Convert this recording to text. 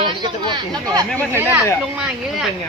แล้วก็แบบ ไม่เคยเล่นเลยอะ ลงมาอย่างนี้เลยอะ